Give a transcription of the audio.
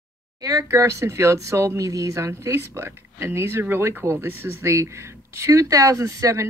Eric Gerstenfield sold me these on Facebook, and these are really cool. This is the 2007